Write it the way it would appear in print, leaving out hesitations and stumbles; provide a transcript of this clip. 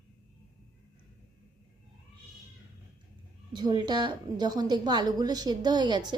ঝোলটা যখন দেখবো আলুগুলো সেদ্ধ হয়ে গেছে।